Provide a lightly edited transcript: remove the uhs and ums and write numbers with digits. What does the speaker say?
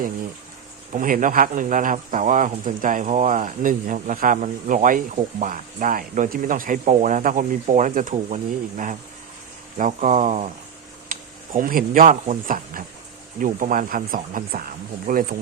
อย่างนี้ ผมเห็นแล้วพักหนึ่งแล้วนะครับ แต่ว่าผมสนใจเพราะว่าหนึ่งครับ ราคามัน106 บาทได้ โดยที่ไม่ต้องใช้โปรนะ ถ้าคนมีโปรน่าจะถูกกว่านี้อีกนะครับ แล้วก็ ผมเห็นยอดคนสั่งครับ อยู่ประมาณ1,200 1,300ผมก็เลยสง